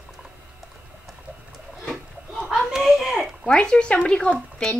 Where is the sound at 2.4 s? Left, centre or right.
Centre.